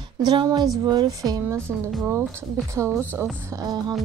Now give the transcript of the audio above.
Drama is very famous in the world because of Hande.